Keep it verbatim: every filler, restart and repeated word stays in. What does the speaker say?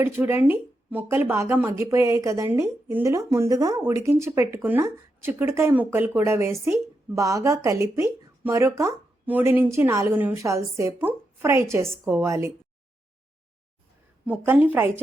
ఇక్కడ చూడండి, ముక్కలు బాగా మగ్గిపోయాయి కదండి. ఇందులో ముందుగా ఉడికించి పెట్టుకున్న చిక్కుడుకాయ ముక్కలు కూడా వేసి బాగా కలిపి మరొక మూడు నుంచి నాలుగు నిమిషాల సేపు ఫ్రై చేసుకోవాలి. ముక్కల్ని ఫ్రై.